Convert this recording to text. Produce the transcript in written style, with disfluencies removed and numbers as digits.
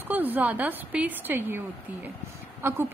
को ज़्यादा स्पेस चाहिए होती है।